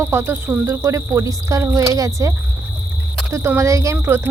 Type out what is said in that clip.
কত সুন্দর করে পরিষ্কার হয়ে গেছে। তো তোমাদেরকে আমি প্রথম।